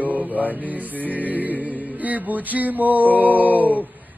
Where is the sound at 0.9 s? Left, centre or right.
Left.